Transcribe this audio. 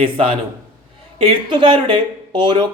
സാനു. എഴുത്തുകാരുടെ ഓരോ